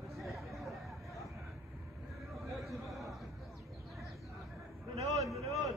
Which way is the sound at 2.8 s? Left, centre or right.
Centre.